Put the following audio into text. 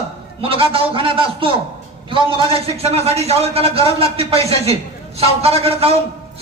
मुलगा दवाखान्यात असतो किंवा मुलाच्या शिक्षणासाठी ज्यावेळेस त्याला गरज लागते पैशाची, सावकाराकडे जाऊन.